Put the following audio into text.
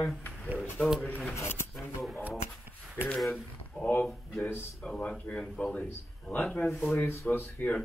There is television as symbol of period of this Latvian police. And Latvian police was here.